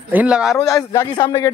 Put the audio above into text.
इन लगा रो जाके सामने गेट।